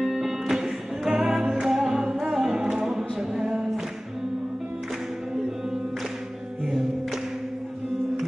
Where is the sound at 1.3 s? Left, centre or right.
Right.